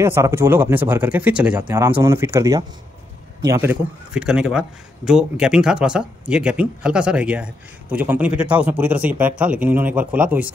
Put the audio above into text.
सारा कुछ वो लोग अपने से भर करके फिर चले जाते हैं। आराम से उन्होंने फिट कर दिया। यहाँ पे देखो फिट करने के बाद जो गैपिंग था थोड़ा सा, ये गैपिंग हल्का सा रह गया है। तो जो कंपनी फिटेड था उसमें पूरी तरह से ये पैक था, लेकिन इन्होंने एक बार खोला तो इस।